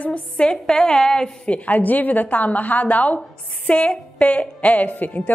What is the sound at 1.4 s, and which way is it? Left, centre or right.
A woman's voice, left.